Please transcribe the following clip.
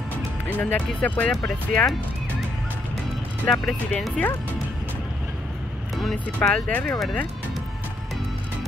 En donde aquí se puede apreciar la presidencia municipal de Río Verde.